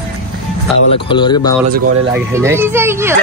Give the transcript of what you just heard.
बाबालाई कल गरेको, बाबालाई चाहिँ कलै लागेको छैन है।